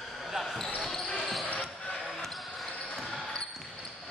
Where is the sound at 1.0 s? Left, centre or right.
Left.